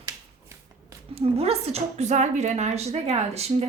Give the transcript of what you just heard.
Burası çok güzel bir enerjide geldi. Şimdi.